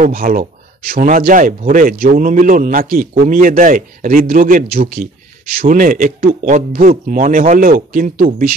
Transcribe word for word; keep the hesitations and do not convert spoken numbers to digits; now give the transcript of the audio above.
ভালো। শোনা যায় ভোরে যৌনমিলন নাকি কমিয়ে দেয় হৃদরোগের ঝুঁকি। শুনে একটু অদ্ভুত মনে হলেও কিন্তু।